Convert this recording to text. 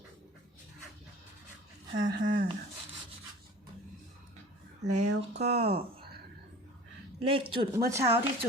55 แล้วก็ เลขจุดเมื่อเช้าที่จุด